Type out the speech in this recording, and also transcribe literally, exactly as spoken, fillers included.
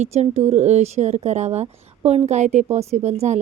Kitchen tour share करावा, पण काय ते पॉसिबल झालं.